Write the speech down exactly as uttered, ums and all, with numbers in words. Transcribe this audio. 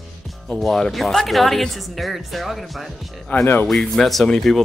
A lot of Your fucking audience is nerds. They're all gonna buy this shit. I know. We've met so many people.